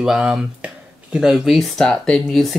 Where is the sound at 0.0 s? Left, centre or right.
Centre.